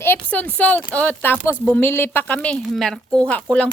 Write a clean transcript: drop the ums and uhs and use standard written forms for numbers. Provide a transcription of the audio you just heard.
Epsom salt. Oh, tapos bumili pa kami. Kuha ko lang.